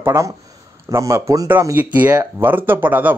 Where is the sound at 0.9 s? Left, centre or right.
Right.